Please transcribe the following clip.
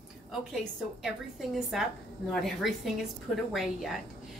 Okay, so everything is up. Not everything is put away yet.